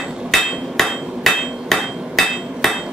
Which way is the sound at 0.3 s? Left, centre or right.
Centre.